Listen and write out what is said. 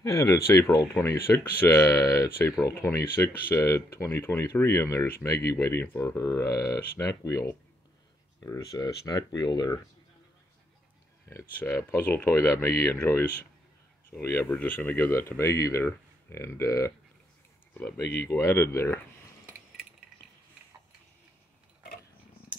And it's April 26, 2023, and there's Maggie waiting for her snack wheel. There's a snack wheel there. It's a puzzle toy that Maggie enjoys. So yeah, we're just going to give that to Maggie there, and let Maggie go at it there.